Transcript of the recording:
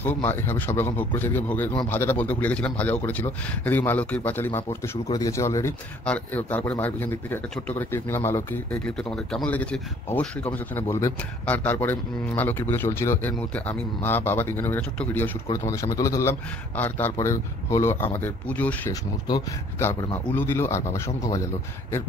মা এভাবে সব রকম ভোগ করেছে। এদিকে ভোগে তোমার ভাজাটা বলতে ভুলে গেছিলাম, ভাজাও করেছিল। এদিকে মা লক্ষ্মীর পাঁচালি মা পড়তে শুরু করে দিয়েছে অলরেডি। আর তারপরে মায়ের পিছন দিক থেকে একটা ছোট্ট করে ক্লিপ নিলাম মা লক্ষ্মী। এই ক্লিপটা তোমাদের কেমন লেগেছে অবশ্যই কমেন্ট সেকশনে বলবে। আর তারপরে মা লক্ষ্মীর পুজো চলছিল। এর মুহূর্তে আমি মা বাবা তিনজনে মিলে ছোট্ট ভিডিও শ্যুট করে তোমাদের সামনে তুলে ধরলাম। আর তারপরে হলো আমাদের পুজো শেষ মুহূর্ত। তারপরে মা উলু দিল আর বাবা শঙ্খ বাজালো। এরপর।